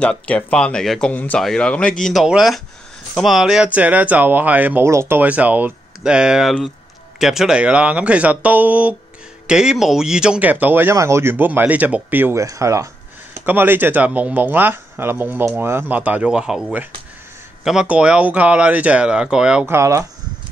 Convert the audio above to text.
日夾翻嚟嘅公仔啦。咁你見到呢，咁啊呢一隻呢就係冇錄到嘅時候夾出嚟㗎啦。咁其實都幾無意中夾到嘅，因為我原本唔係呢隻目標嘅，係啦。咁啊呢隻就係夢夢啦，係啦，夢夢啊，擘大咗個口嘅。咁啊蓋歐卡啦呢隻嗱，蓋歐卡啦。